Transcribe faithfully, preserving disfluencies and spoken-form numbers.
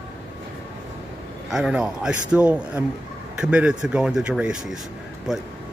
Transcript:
I don't know. I still am committed to going to Geraci's, but